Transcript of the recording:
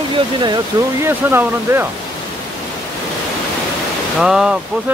이어지네요. 저 위에서 나오는데요. 아, 보세요.